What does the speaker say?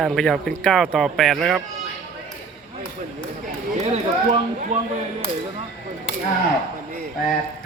ต้มขยับเป็น9-8แล้วครับ เจ๊เลยก็ควงควงไปเรื่อยๆแล้วเนาะ 9-8